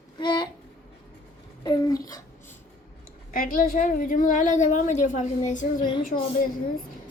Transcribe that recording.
Ve arkadaşlar, videomuz hala devam ediyor farkındaysanız. Uyumuş olabilirsiniz.